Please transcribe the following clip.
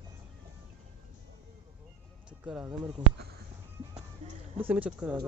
चक्कर आ गया मेरे को, बस में चक्कर आ गया।